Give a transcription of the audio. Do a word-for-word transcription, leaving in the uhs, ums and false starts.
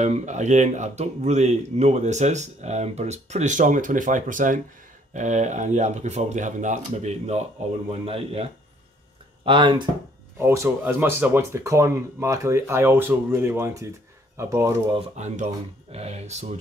Um, again, I don't really know what this is, um, but it's pretty strong at twenty-five percent. Uh, and yeah, I'm looking forward to having that. Maybe not all in one night, yeah. And also, as much as I wanted the corn makgeolli, I also really wanted a bottle of Andong uh, soju.